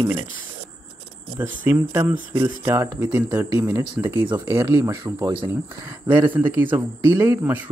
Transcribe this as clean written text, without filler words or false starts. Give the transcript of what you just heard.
Minutes. The symptoms will start within 30 minutes in the case of early mushroom poisoning, whereas in the case of delayed mushroom